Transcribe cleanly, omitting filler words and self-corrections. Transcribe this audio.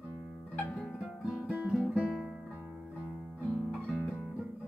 (no speech)